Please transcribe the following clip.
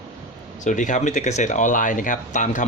สวัสดีครับมิตรเกษตรออนไลน์นะครับตามคำ